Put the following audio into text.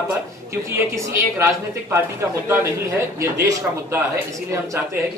पर, क्योंकि ये किसी एक राजनीतिक पार्टी का मुद्दा नहीं है, ये देश का मुद्दा है। इसीलिए हम चाहते हैं कि।